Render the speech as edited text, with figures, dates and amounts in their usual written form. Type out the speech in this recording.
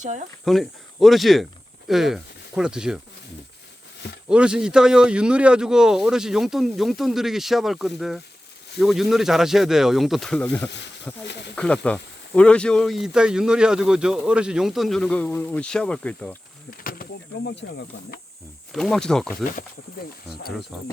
형님, 어르신, 예, 콜라 드세요. 어르신, 이따가 요 윷놀이 가지고 어르신 용돈 드리기 시합할 건데, 요거 윷놀이 잘 하셔야 돼요. 용돈 달라면. 큰일 났다. 어르신, 이따가 윷놀이 가지고 저 어르신 용돈 주는 거 오늘 시합할 거 이따가. 뿅망치랑 갖고 왔네. 뿅망치도 갖고 왔어요? 근데 그래서.